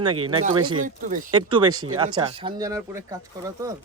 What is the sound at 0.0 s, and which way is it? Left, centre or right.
Speech, right.